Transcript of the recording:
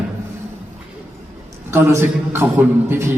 ก็รู้สึกขอบคุณพี่ๆ